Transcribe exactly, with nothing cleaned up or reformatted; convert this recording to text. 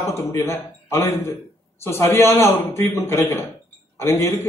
காப்பாற்ற முடியல, பணம் இருந்து. ஸோ சரியான அவருக்கு ட்ரீட்மெண்ட் கிடைக்கல. ஆனா இங்க இருக்கு.